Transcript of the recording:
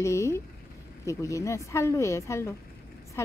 그리고 얘는 살루예요. 살루.